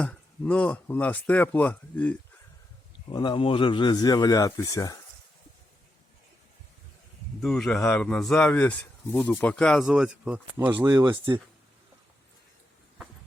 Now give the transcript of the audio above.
Но у нас тепло, і вона може вже з'являтися. Дуже гарна зав'язь. Буду показувати по можливості.